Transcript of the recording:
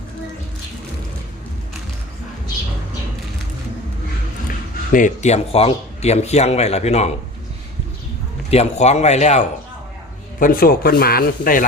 นี่เตรียมของเตรียมเคียงไว้แล้วพี่น้อง เตรียมของไว้แล้ว เพิ่นโชคเพิ่นหมานได้